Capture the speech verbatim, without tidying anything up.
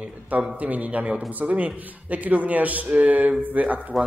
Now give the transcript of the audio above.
tam, tymi liniami autobusowymi, jak i również w aktualnym